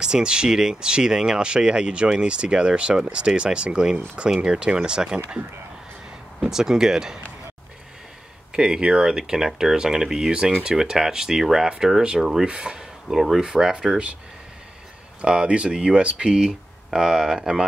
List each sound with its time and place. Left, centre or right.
0.0 s speech: right
6.5 s speech: centre
8.5 s speech: right
12.4 s speech: right
12.7 s a sound: centre
13.4 s speech: centre
15.2 s speech: right